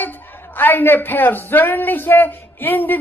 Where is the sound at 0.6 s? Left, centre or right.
Left.